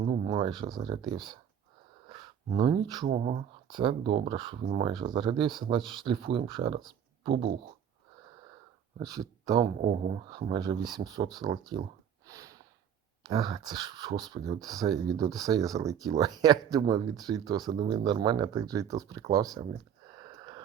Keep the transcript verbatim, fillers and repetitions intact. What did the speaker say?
Ну, майже зарядився. Ну нічого, це добре, що він майже зарядився. Значить, шліфуємо ще раз. Бубух. Значить, там, ого, майже вісімсот залетіло. Ага, це ж, господи, Одисей, від Одисея залетіло. Я думав, від Джейтоса. Ну він нормально, так Джейтос приклався, блін.